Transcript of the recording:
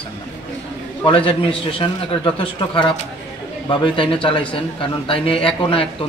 College administration একটা যথেষ্ট খারাপভাবেই তাইনে চালাইছেন, কারণ তাইনে এক না এক।